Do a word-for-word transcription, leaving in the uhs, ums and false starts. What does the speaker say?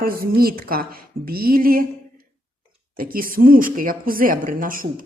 Розмітка, білі такі смужки, як у зебри на шубці.